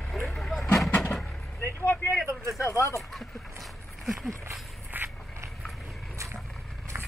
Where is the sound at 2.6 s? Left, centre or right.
Left.